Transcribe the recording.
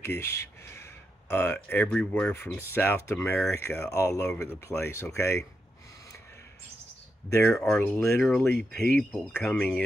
Turkish, everywhere from South America, all over the place, okay? There are literally people coming.